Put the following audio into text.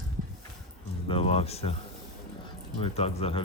Здавався. Ну і так взагалі.